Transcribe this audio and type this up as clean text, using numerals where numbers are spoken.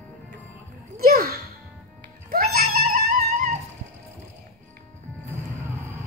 Yeah.